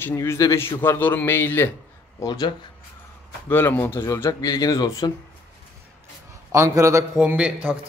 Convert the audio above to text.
Için %5 yukarı doğru meyilli olacak. Böyle montaj olacak. Bilginiz olsun. Ankara'da kombi.